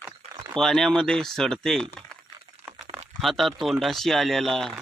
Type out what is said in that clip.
पाण्यामध्ये सडते. हातातोंडाशी आलेला.